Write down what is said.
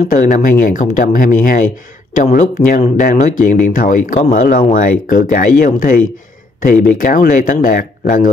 4 năm 2022, trong lúc Nhân đang nói chuyện điện thoại có mở loa ngoài cự cãi với ông Thi, thì bị cáo Lê Tấn Đạt là người.